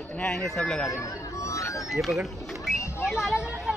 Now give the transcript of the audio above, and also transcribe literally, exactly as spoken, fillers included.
जितने आएंगे सब लगा देंगे। ये पकड़।